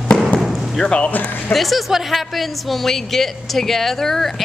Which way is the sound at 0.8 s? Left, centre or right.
Left.